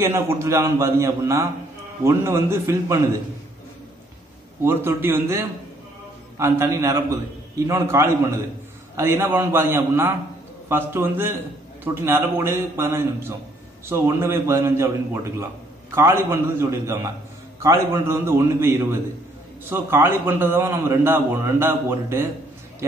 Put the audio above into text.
என்ன கொடுத்துருக்காங்கன்னு பார்த்தீங்க அப்படின்னா, ஒன்று வந்து ஃபில் பண்ணுது, ஒரு தொட்டி வந்து அந்த தண்ணி நிரப்புது, இன்னொன்று காலி பண்ணுது. அது என்ன பண்ணணும்னு பார்த்தீங்க அப்படின்னா, ஃபஸ்ட்டு வந்து தொட்டி நிரப்பக்கூடியது 15 நிமிஷம். ஸோ 1/15 அப்படின்னு போட்டுக்கலாம். காலி பண்ணுறதுன்னு சொல்லியிருக்காங்க. காலி பண்ணுறது வந்து 1/20. ஸோ காலி பண்ணுறதும் நம்ம ரெண்டாக போடணும். ரெண்டாக போட்டுட்டு.